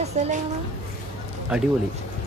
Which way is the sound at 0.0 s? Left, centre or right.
Right.